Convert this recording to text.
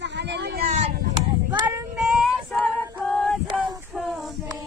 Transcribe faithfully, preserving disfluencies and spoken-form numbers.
Hallelujah. परमेश्वर को चोखो।